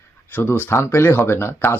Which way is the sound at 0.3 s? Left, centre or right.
Left.